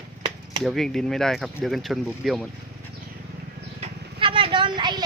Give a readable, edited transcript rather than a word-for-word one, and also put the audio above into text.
เดี๋ยววิ่งดินไม่ได้ครับ เดี๋ยวกันชนบุบเบี้ยวหมด ถ้ามาโดนไอ้